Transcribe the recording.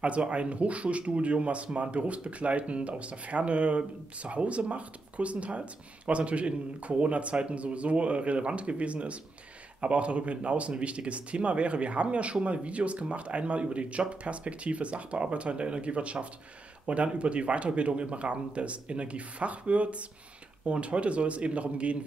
Also ein Hochschulstudium, was man berufsbegleitend aus der Ferne zu Hause macht, größtenteils, was natürlich in Corona-Zeiten sowieso relevant gewesen ist, aber auch darüber hinaus ein wichtiges Thema wäre. Wir haben ja schon mal Videos gemacht, einmal über die Jobperspektive Sachbearbeiter in der Energiewirtschaft und dann über die Weiterbildung im Rahmen des Energiefachwirts. Und heute soll es eben darum gehen,